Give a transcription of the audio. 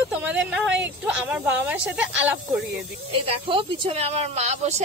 তোমাদের না হয় একটু আমার বাবা মায়ের সাথে আলাপ করিয়ে দিই। এই দেখো পিছনে আমার মা বসে।